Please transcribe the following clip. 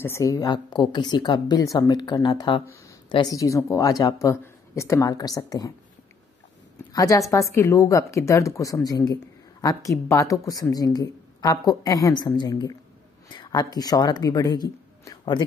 जैसे आपको किसी का बिल सबमिट करना था, तो ऐसी चीज़ों को आज आप इस्तेमाल कर सकते हैं। आज आसपास के लोग आपके दर्द को समझेंगे, आपकी बातों को समझेंगे, आपको अहम समझेंगे, आपकी शोहरत भी बढ़ेगी। और।